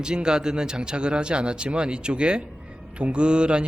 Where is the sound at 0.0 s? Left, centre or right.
Centre.